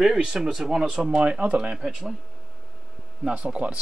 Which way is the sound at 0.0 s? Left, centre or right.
Centre.